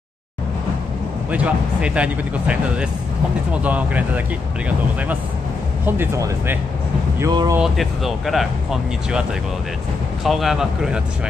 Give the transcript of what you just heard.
こんにちは、生体ニコニコスタイルです。本日も動画をご覧いただきありがとうございます。本日もですね、養老鉄道からこんにちはということで、顔が真っ黒になってしまい